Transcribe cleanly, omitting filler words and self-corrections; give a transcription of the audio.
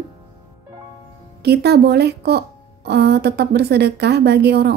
Kita boleh kok tetap bersedekah bagi orang.